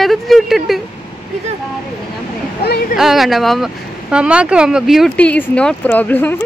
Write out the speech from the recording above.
ഇട്ടിട്ട്. ആ കണ്ട മമ്മാക്ക് mamma beauty is not problem.